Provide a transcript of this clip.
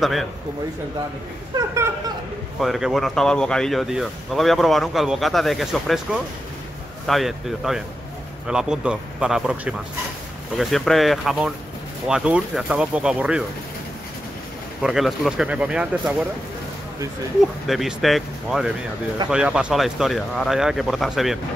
También. Como dice el Dani. Joder, qué bueno estaba el bocadillo, tío. No lo había probado nunca, el bocata de queso fresco. Está bien, tío, está bien. Me lo apunto para próximas. Porque siempre jamón o atún ya estaba un poco aburrido. Porque los que me comía antes, ¿te acuerdas? Sí, sí. De bistec. Madre mía, tío. Eso ya pasó a la historia. Ahora ya hay que portarse bien.